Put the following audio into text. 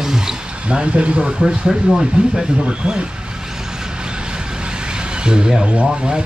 9 seconds over Chris. Chris is only 2 seconds over Clint. So yeah, long lap.